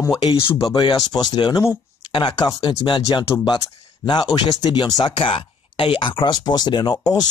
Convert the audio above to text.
Wɔn ɛyi so Baba Yara Sports Stadium no mu, ɛna CAF ntumi agye antom, but na wohwɛ stadium saa kaa ɛyɛ Accra Sports Stadium no also.